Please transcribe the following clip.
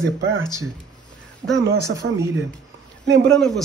Parte da nossa família. Lembrando a